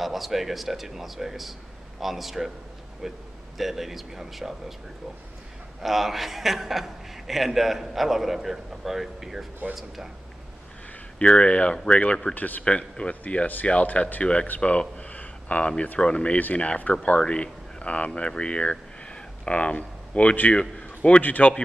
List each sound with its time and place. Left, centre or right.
0.0 s a man's voice: centre
5.8 s a man's voice: centre
11.1 s speech: left
12.4 s speech: left
12.6 s speech: left
14.6 s a sound: left
16.0 s speech: centre
20.7 s a sound: centre
21.2 s speech: left